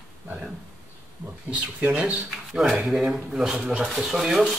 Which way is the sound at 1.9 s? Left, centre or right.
Centre.